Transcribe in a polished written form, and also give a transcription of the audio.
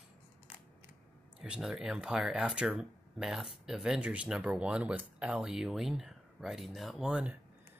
Here's another Empire Aftermath Avengers #1 with Al Ewing writing that one.